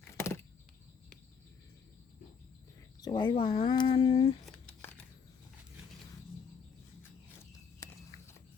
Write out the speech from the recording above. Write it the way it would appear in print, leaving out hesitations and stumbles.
สวยหวาน